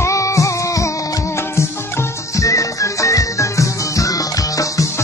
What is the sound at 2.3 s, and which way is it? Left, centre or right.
Music, left.